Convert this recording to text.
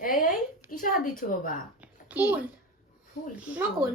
এই এই কিসে হাত দিচ্ছ বাবা? ফুল। ফুল কি? নকল।